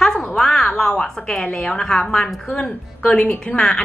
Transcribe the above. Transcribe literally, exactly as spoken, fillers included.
ถ้าสมมติว่าเราอะสแกนแล้วนะคะ มันขึ้นเกิน limit ขึ้นมา